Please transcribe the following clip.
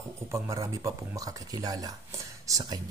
Upang marami pa pong makakakilala sa Kanya.